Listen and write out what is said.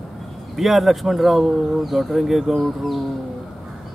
BR Lakshmanarao, ದೊಡ್ಡರಂಗೇಗೌಡರು.